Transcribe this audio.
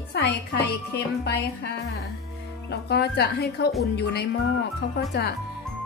ใส่ไข่เค็มไปค่ะ แล้วก็จะให้เขาอุ่นอยู่ในหม้อเขาก็จะ